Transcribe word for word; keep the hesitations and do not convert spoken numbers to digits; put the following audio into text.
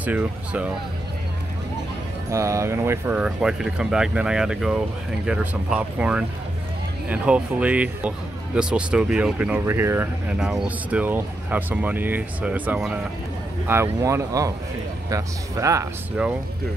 Too, so uh, I'm gonna wait for wifey to come back, then I gotta go and get her some popcorn, and hopefully this will still be open over here and I will still have some money. So I wanna, I wanna, oh, that's fast, yo, dude.